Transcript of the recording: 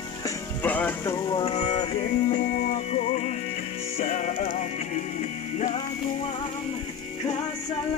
Patawarin mo ako sa aking nagawang kasalanan.